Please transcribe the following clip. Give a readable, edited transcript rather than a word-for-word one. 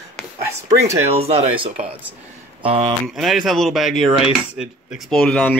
Springtails, not isopods. And I just have a little baggie of rice. It exploded on me.